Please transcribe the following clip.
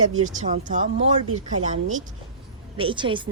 Bir çanta, mor bir kalemlik ve içerisinde